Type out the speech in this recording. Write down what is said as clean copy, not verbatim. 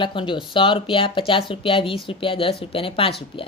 લખવાનું. જો, 100 રૂપિયા, 50 રૂપિયા, 20 રૂપિયા, 10 રૂપિયા અને 5 રૂપિયા.